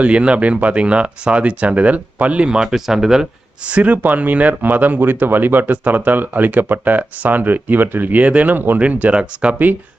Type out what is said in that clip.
என்ன அப்படின்னு பார்த்தீங்கன்னா, சாதி சான்றிதழ், பள்ளி மாற்றுச் சான்றிதழ், சிறுபான்மையினர் மதம் குறித்த வழிபாட்டு ஸ்தலத்தால் அளிக்கப்பட்ட சான்று, இவற்றில் ஏதேனும் ஒன்றின் ஜெராக்ஸ் காப்பி.